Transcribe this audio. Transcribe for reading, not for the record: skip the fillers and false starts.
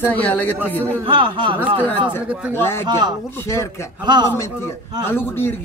Yaa laga tegin. Subscribe-ta, like-ga, share-ka, comment-iga ha lagu dhiiri.